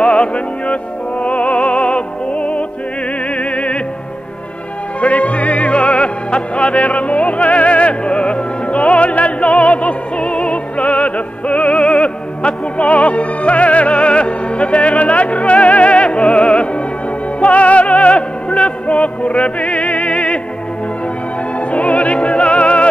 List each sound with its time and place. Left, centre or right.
0.0 s music: left
5.0 s music: left
21.7 s music: left